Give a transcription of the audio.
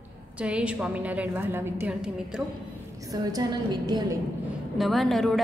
જય સ્વામિનારાયણ વહાલા વિદ્યાર્થી મિત્રો, સહજાનંદ વિદ્યાલય નવા નરોડા.